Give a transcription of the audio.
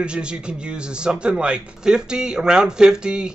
You can use is something like 50, around 50.